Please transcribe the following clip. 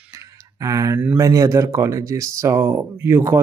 and many other colleges. So you call.